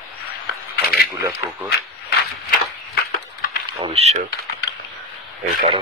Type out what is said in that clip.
অনেকগুলা পুকুর অবশ্য এই কারণে।